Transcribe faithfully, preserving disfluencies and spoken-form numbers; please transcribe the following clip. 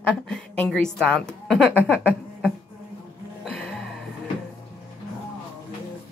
Angry stump.